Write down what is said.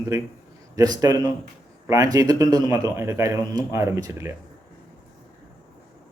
Just അവരൊന്ന് plan ചെയ്തിട്ടുണ്ടെന്ന് മാത്രം, അതിന്റെ കാര്യങ്ങളൊന്നും ആരംഭിച്ചിട്ടില്ല.